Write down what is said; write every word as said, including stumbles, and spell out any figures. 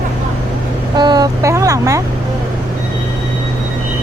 เออ ไปข้างหลังไหม